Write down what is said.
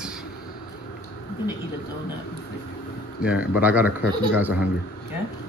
I'm gonna eat a donut. Yeah, but I gotta cook. You guys are hungry. Yeah?